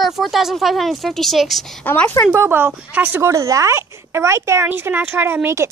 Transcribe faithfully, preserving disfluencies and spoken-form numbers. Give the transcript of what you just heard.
four thousand five hundred fifty-six, and my friend Bobo has to go to that right there, and he's gonna try to make it.